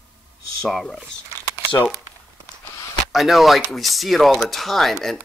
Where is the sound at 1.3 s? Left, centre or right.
Right.